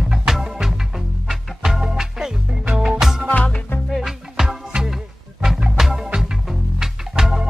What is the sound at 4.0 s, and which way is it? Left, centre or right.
Music, centre.